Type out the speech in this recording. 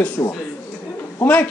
Pessoa. Como é que